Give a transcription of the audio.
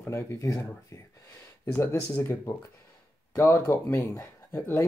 An overview than a review, is that this is a good book. God Got Mean.